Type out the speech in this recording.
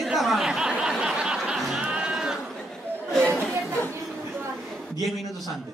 Vamos. 10 minutos antes.